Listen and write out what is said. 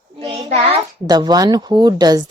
Leader. The one who does.